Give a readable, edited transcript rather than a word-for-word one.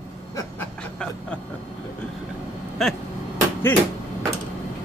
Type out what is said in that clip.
Hey.